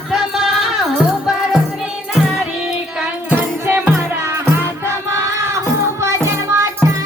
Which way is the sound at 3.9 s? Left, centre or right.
Right.